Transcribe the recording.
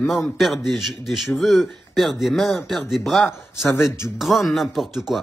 Membres, perdre des cheveux, perdre des mains, perdre des bras. Ça va être du grand n'importe quoi.